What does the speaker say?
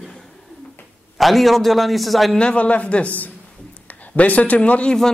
Ali radiallahu anhu, he says, I never left this. They said to him, not even